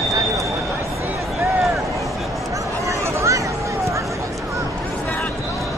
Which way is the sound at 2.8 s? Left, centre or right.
Right.